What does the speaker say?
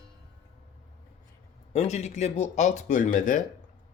Öncelikle bu alt bölmede